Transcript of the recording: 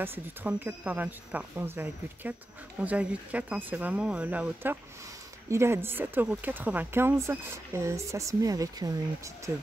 C'est du 34 par 28 par 11,4. 11,4, hein, c'est vraiment la hauteur. Il est à 17,95 €. Ça se met avec une petite